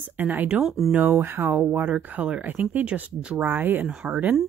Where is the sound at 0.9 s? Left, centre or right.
Right.